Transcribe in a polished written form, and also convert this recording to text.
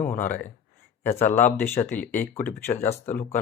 होणार आहे. याचा लाभ देशातील 1 कोटीपेक्षा जास्त लोकांना.